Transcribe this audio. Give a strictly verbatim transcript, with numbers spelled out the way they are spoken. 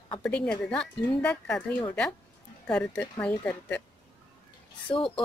அப்படிங்கிறது தான் இந்த கதையோட கருத்து, மைய கருத்து. ஸோ.